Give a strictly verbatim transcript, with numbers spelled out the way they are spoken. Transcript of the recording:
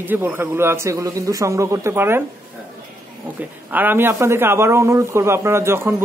যে বোরখাগুলো আছে এগুলো কিন্তু সংগ্রহ করতে পারেন। ওকে, আর আমি আপনাদেরকে আবারও অনুরোধ করবো, আপনারা যখন